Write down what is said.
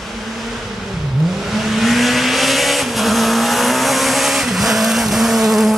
(no speech)